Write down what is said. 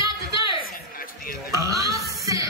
That deserves a